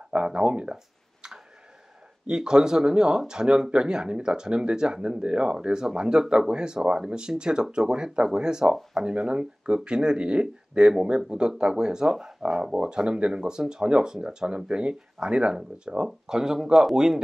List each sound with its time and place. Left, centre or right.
0.1 s speech: right
2.2 s speech: centre